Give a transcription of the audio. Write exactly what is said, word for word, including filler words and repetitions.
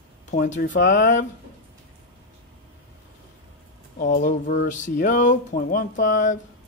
point three five all over C O, point one five.